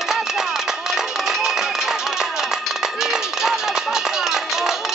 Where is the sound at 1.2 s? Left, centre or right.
Centre.